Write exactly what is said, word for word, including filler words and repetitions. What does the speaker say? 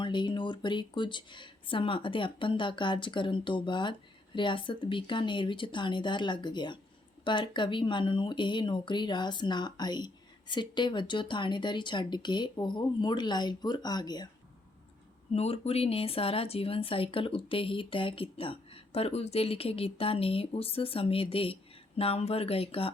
ਲਈ ਨੂਰਪੁਰੀ ਕੁਝ ਸਮਾਂ ਅਧਿਆਪਨ ਦਾ ਕਾਰਜ ਕਰਨ ਤੋਂ ਬਾਅਦ ਰਿਆਸਤ ਬੀਕਾਨੇਰ ਵਿੱਚ ਥਾਣੇਦਾਰ ਲੱਗ ਗਿਆ। ਪਰ ਕਵੀ ਮਨ ਨੂੰ ਇਹ ਨੌਕਰੀ ਰਾਸ ਨਾ ਆਈ। ਸਿੱਟੇ ਵਜੋਂ ਥਾਣੇਦਾਰੀ ਛੱਡ ਕੇ ਉਹ ਮੁੜ ਲਾਇਲਪੁਰ ਆ ਗਿਆ। ਨੂਰਪੁਰੀ ਨੇ ਸਾਰਾ ਜੀਵਨ ਸਾਈਕਲ ਉੱਤੇ ਹੀ ਤੈਅ ਕੀਤਾ, ਪਰ ਉਸ ਦੇ ਲਿਖੇ ਗੀਤਾਂ ਨੇ ਉਸ ਸਮੇਂ ਦੇ ਨਾਮਵਰ ਗਾਇਕਾਂ।